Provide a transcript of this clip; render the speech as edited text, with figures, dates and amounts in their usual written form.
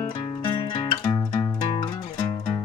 (no speech)